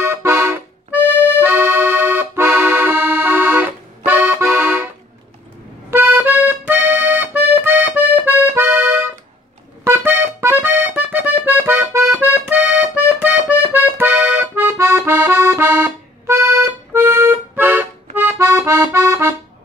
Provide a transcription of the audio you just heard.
(no speech)